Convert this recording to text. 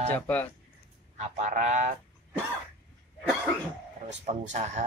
Pejabat, aparat, terus pengusaha.